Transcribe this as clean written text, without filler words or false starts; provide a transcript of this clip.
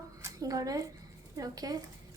이거를 이렇게.